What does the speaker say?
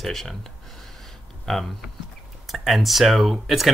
And so it's going